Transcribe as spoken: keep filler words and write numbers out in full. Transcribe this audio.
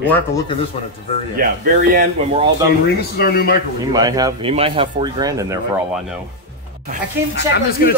We'll have to look at this one at the very end. Yeah, very end when we're all done. So, Maureen, this is our new microwave. He might have he might have forty grand in there for all I know. I came to check on you. I'm just gonna.